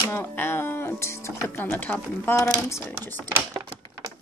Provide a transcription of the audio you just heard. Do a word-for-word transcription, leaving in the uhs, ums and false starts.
Out. It's clipped on the top and bottom, so I just do it.